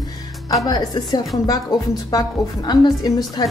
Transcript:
Aber es ist ja von Backofen zu Backofen anders. Ihr müsst halt